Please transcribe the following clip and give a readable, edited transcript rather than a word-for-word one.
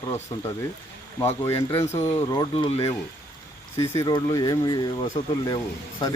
వస్తుంటుంది. మాకు ఎంట్రన్స్ రోడ్లు లేవు, సీసీ రోడ్లు ఏమి వసతులు లేవు.